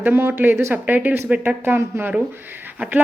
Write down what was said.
అర్థమవట్లేదు, sub titles పెట్టక్క అంటున్నారు. అట్లా.